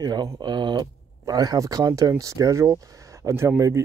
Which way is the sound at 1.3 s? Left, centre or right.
Right.